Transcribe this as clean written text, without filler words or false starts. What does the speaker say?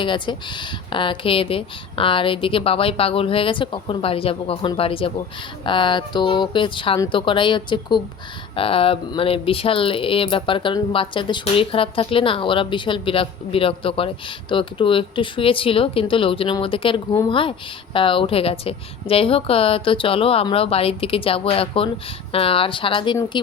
গেছে খেয়ে দে। আর এদিকে বাবাই পাগল হয়ে গেছে, কখন বাড়ি যাব, কখন বাড়ি যাব। তো ওকে শান্ত করাই হচ্ছে খুব মানে বিশাল ব্যাপার, কারণ বাচ্চাদের শরীর খারাপ থাকলে না ওরা বিশাল বিরক্ত করে। তো একটু একটু শুয়েছিল, কিন্তু লোকজনের মধ্যে কি আর ঘুম হয়, উঠে গেছে। যাই হোক, তো চলো আমরাও বাড়ির দিকে যাব এখন। আর সারাদিন কি।